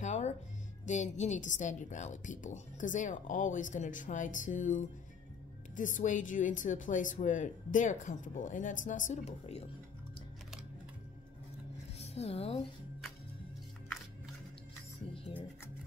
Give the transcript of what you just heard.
Power, then you need to stand your ground with people, because they are always going to try to dissuade you into a place where they're comfortable, and that's not suitable for you. So, let's see here.